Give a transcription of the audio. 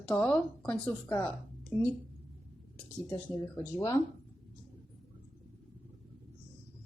To końcówka nitki też nie wychodziła.